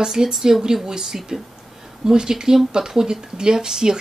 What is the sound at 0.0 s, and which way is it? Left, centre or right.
Speech, centre.